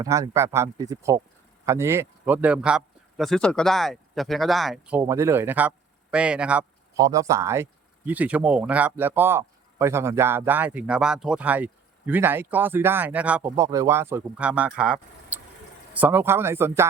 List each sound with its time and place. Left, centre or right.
0.0 s speech: centre
16.0 s speech: centre